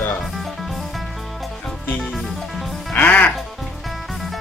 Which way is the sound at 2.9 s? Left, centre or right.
Left.